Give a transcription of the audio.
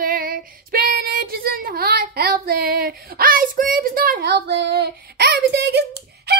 Spinach is not healthy. Ice cream is not healthy. Everything is